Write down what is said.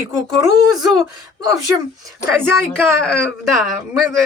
І кукурузу. Ну, в общем, хазяйка, да, ми.